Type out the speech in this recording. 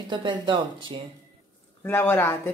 Per dolci. Lavorate.